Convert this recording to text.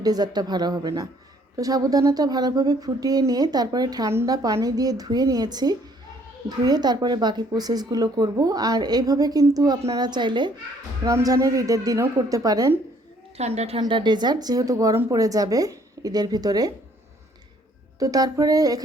ডেজার্টটা ভালো হবে না। তো সাবুদানাটা ভালোভাবে ফুটিয়ে নিয়ে তারপরে ঠান্ডা পানি দিয়ে ধুয়ে নিয়েছি। ধুয়ে তারপরে বাকি প্রসেসগুলো করব। আর এইভাবে কিন্তু আপনারা চাইলে রমজানের ঈদের দিনও করতে পারেন ঠান্ডা ঠান্ডা ডেজার্ট, যেহেতু গরম পড়ে যাবে ঈদের ভিতরে। তো তারপরে।